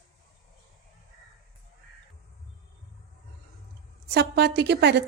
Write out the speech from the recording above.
ചപ്പാത്തിക്ക്.